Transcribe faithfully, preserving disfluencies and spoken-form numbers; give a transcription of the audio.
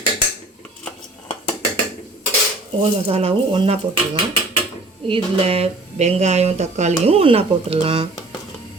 Whole மசாலாவும் ஒன்றா போட்டுடலாம். இதில் வெங்காயம் தக்காளியும் ஒன்றா போட்டுடலாம்.